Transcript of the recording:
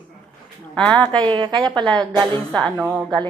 Ah, kaya pala galing sa ano, galing.